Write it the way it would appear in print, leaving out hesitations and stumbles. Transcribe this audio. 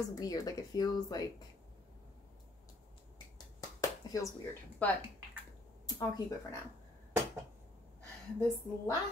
Weird. Like it feels weird, but I'll keep it for now. This last